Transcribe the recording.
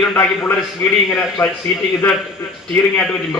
ഉണ്ടാക്കി പിള്ളേർ സ്പീഡി ഇങ്ങനെ സീറ്റ് ഇത് സ്റ്റീറിംഗ് ആയിട്ട് വെച്ച്.